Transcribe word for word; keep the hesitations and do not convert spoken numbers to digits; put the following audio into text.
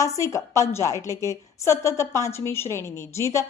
ઐતિહાસિક પંજા, એટલે કે સતત પાંચમી શ્રેણીની જીત.